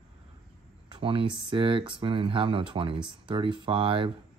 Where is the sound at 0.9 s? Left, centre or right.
Centre.